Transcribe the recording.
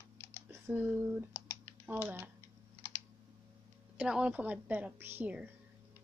Food, all that. Then I want to put my bed up here.